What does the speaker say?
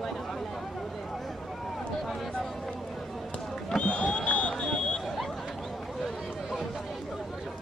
Bueno, habla de.